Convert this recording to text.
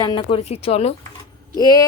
রান্না করেছি, চলো।